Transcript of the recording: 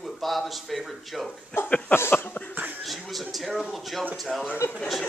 With Baba's favorite joke. She was a terrible joke teller, but she